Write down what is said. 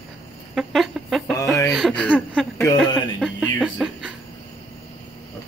Find your gun and use it.